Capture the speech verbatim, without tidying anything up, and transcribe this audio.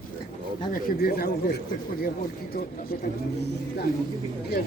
Tam jak się wjeżdżało, wiesz, pod Jabłonki, to, to tak, tak.